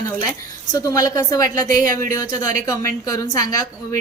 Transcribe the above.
बनवलाय. सो तुम्हाला कसं वाटलं ते ह्या व्हिडिओच्या द्वारे कमेंट करून सांगा.